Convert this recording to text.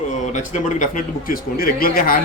నచ్చితే మటుకు definitely book చేసుకోండి. రెగ్యులర్గా హ్యాండ్.